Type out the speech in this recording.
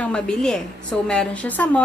Mabili. So, meron siya sa mall.